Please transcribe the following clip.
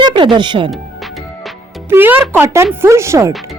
प्रदर्शन. Pure cotton full shirt.